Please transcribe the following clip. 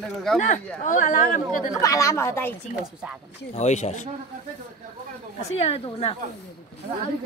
Na, oh, alarm ke. Apa alarm ada isi ke susah. Oi, sas. Asi ya tu na.